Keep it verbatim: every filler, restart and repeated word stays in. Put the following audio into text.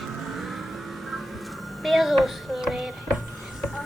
Beyaz olsun yine.